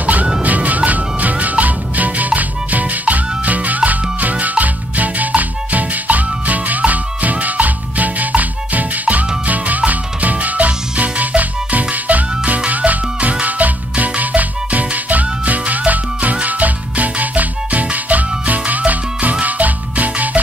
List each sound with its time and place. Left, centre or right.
0.0 s music: right